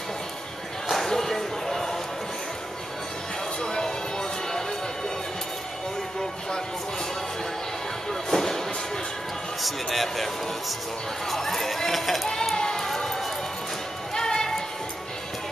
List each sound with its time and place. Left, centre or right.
0.9 s basketball bounce: centre
3.6 s music: left
8.1 s music: centre
9.6 s basketball bounce: centre
11.2 s run: centre
12.5 s run: left
12.8 s run: centre
14.1 s music: left